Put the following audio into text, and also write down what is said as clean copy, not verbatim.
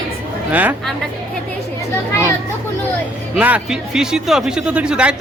হ্যাঁ, আমরা খেতে এসেছি। না, ফিসি তো কিছু দায়িত্ব।